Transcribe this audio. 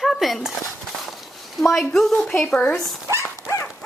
Happened? My Google Papers.